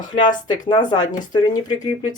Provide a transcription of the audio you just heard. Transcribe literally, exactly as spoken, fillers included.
Хлястик на задній стороні прикріплюється.